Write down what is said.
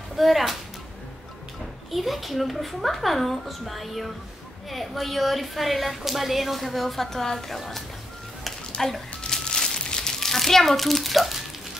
Allora, i vecchi non profumavano o sbaglio? Voglio rifare l'arcobaleno che avevo fatto l'altra volta. Allora, apriamo tutto.